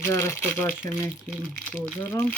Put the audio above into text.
Зараз побачимо, яким кольором.